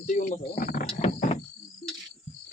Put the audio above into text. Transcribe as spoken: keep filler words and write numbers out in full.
Ito yung baso.